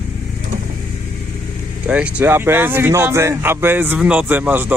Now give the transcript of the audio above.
Cześć, czy ABS w nodze, ABS w nodze masz do.